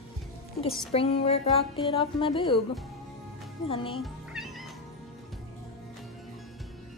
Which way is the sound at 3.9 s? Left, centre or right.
Centre.